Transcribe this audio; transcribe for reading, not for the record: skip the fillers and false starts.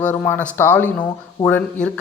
ஸ்டாலினோ உடன் இருக்க.